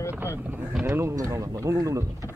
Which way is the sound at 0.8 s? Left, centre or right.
Right.